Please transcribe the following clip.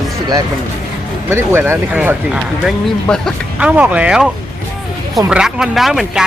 รู้สึกแรกมัน ไม่ได้อวยนะนี่คือความจริงคือแม่งนิ่มมาก อ้าวบอกแล้ว ผมรัก Honda เหมือนกัน